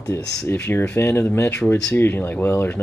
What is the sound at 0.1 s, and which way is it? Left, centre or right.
Speech, left.